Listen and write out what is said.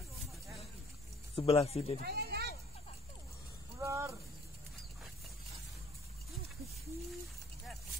Sebelah sini.